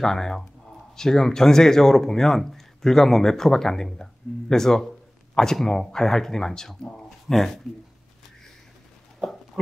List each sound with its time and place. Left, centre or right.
0.0 s speech: centre